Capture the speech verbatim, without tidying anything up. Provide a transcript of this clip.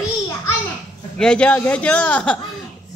Ghê chưa, ghê chưa?